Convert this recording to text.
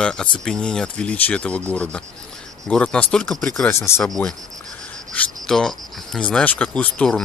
Оцепенение от величия этого города. Город настолько прекрасен собой, что не знаешь, в какую сторону.